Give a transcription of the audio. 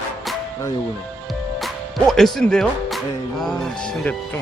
아, 요거는. 어, S인데요? 네, 요거는. 아, 근데 좀.